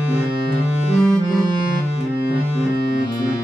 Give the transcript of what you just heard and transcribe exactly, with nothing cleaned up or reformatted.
(no speech)